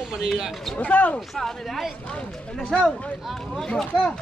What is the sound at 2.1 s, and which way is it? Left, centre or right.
Speech, left.